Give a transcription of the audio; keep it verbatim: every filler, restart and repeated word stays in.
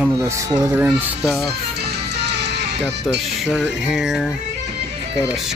Some of the Slytherin stuff. Got the shirt here. Got a